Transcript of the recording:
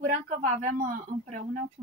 Bucurăm că vă avem împreună cu